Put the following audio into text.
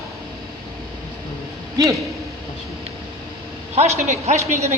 1. H demek, H1 demek.